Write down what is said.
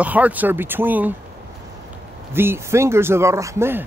The hearts are between the fingers of Ar-Rahman.